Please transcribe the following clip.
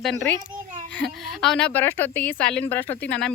ರೀ. ಅವನ ಬರೋಷ್ಟೊತ್ತಿಗೆ, ಸಾಲಿನ ಬರೋಷ್ಟೊತ್ತಿಗೆ ನನ್ನ.